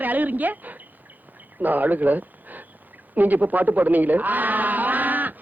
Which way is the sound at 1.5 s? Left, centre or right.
Right.